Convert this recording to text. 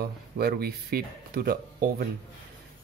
Where we feed to the oven.